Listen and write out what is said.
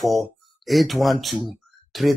812 3.